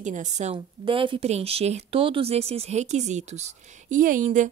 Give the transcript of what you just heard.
Consignação deve preencher todos esses requisitos e ainda